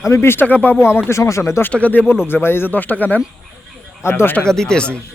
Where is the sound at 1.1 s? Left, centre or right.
Left.